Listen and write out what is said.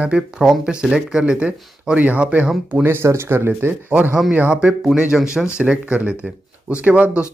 यहाँ पे फ्रॉम पे सिलेक्ट कर लेते और यहाँ पे हम पुणे सर्च कर लेते और हम यहाँ पे पुणे जंक्शन सिलेक्ट कर लेते। उसके बाद दोस्तों।